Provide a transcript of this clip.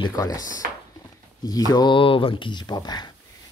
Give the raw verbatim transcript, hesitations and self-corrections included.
Lesz. Jó van, kis babám.